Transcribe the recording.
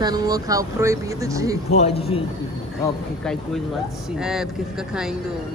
Tá num local proibido de... Pode vir aqui. Ó, porque cai coisa lá de cima. É, porque fica caindo.